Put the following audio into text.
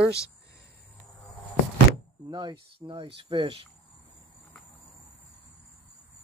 Nice, nice fish.